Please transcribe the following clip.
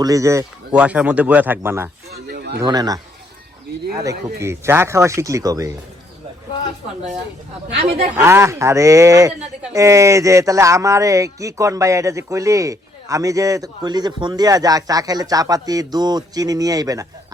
বলি যে কুয়াশার মধ্যে বয়ে থাকবা না, ধনে না। আরে খুকি, চা খাওয়া শিখলি কবে? আরে এই যে তাহলে আমারে কি কন ভাই, এটা যে কইলি, আমি যে কইলি যে ফোন দিয়া যা চা খাইলে চা পাতি দুধ চিনি নিয়ে আইবে না।